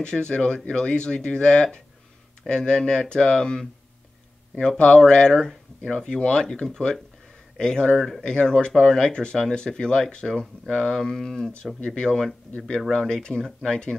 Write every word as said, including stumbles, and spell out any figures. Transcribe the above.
Inches, it'll it'll easily do that. And then that um, you know, power adder, you know, if you want, you can put eight hundred, eight hundred horsepower nitrous on this if you like. So um, so you'd be over, you'd be at around eighteen, nineteen.